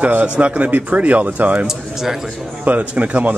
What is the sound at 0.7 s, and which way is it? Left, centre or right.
Speech, right.